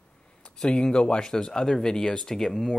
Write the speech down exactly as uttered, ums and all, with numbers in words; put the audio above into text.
So you can go watch those other videos to get more.